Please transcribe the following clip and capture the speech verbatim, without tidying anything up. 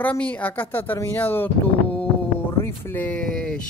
Rami, acá está terminado tu rifle.